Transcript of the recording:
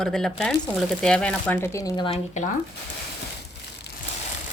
இல்லை ஃப்ரெண்ட்ஸ். உங்களுக்கு தேவையான குவான்டிட்டி நீங்கள் வாங்கிக்கலாம்.